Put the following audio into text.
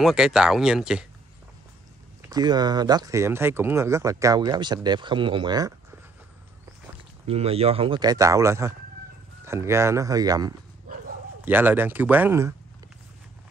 Không có cải tạo nha anh chị. Chứ đất thì em thấy cũng rất là cao ráo, sạch đẹp, không màu mã. Nhưng mà do không có cải tạo lại thôi, thành ra nó hơi gặm. Giả lại đang kêu bán nữa.